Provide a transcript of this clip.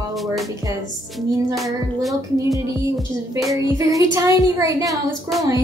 Follower because it means our little community, which is very, very tiny right now, is growing.